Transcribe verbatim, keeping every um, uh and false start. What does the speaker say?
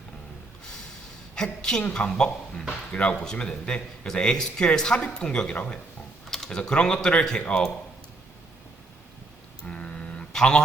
음, 해킹 방법 음, 이라고 보시면 되는데 그래서 SQL 삽입 공격이라고 해요. 어. 그래서 그런 것들을 개- 어, 음, 방어.